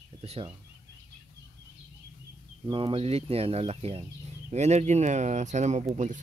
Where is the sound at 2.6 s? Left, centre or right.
Centre.